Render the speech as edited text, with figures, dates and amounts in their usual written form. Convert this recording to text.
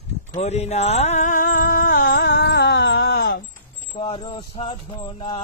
হরিনাম করো সাধনা।